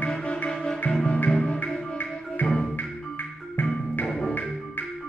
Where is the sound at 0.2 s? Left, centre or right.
Left.